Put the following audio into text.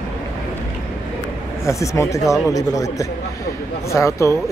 Es ist Monte Carlo, liebe Leute. Das Auto